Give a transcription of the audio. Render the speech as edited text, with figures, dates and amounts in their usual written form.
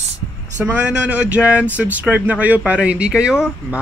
Sa mga nanonood dyan, subscribe na kayo para hindi kayo